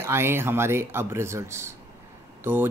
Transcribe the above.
आए हमारे अब रिजल्ट्स। तो।